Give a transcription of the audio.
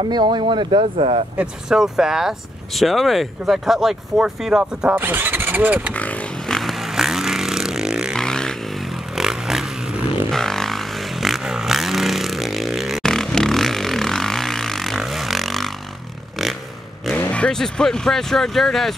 I'm the only one that does that. It's so fast. Show me. Because I cut like 4 feet off the top of the lip. Chris is putting pressure on Dirt House.